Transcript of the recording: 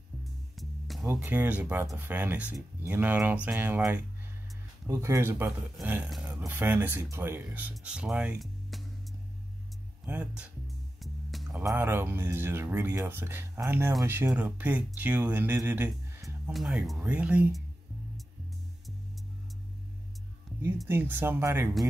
Who cares about the fantasy? You know what I'm saying? Like, who cares about the fantasy players? It's like, what? A lot of them is just really upset. I never should have picked you and did it. I'm like, really? You think somebody really